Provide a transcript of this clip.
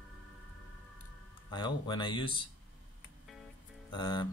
When I use